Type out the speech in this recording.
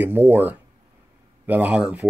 More than 140.